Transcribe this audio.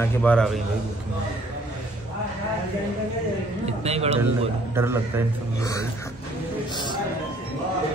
के बाहर आ गई भाई। इतना ही बड़ा डर लगता है इनसे मुझे भाई।